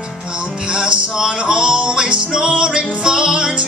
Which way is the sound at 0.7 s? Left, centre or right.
Right.